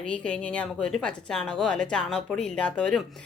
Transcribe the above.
കഴുകി കഴിഞ്ഞ് കഴിഞ്ഞാൽ നമുക്കൊരു പച്ചച്ചാണകമോ അല്ലെ ചാണകപ്പൊടി ഇല്ലാത്തവരും.